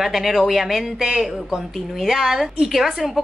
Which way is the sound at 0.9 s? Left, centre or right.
Centre.